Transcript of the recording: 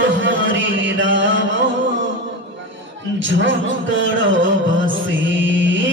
ହରି ନାମ ଝଙ୍କଡ଼ ବାସୀ।